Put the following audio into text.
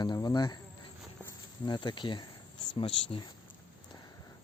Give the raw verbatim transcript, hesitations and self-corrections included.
Вони не такі смачні.